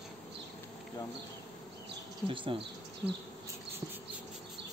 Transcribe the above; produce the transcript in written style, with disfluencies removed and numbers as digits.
Yanlış. Geçti mi?